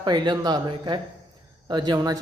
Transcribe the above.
पहिल्यांदा आलो आहे काय जेवणाच्या.